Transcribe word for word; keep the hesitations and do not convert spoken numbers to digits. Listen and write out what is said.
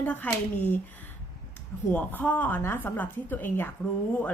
ถ้าใครมี หัวข้อนะสำหรับที่ตัวเองอยากรู้